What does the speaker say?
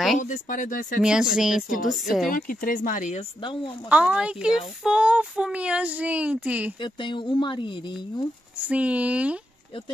Todo esse paredão é 750, Minha gente pessoal. Do céu. Eu tenho aqui três Marias. Dá uma Ai, que fofo, minha gente. Eu tenho um marinheirinho. Sim. Eu tenho